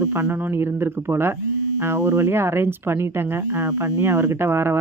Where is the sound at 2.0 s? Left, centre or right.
Right.